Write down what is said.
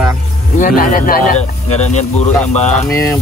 Nggak ada niat buruk ya, Mbak. Kami.